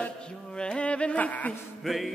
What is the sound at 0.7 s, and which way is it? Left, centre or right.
Music, left.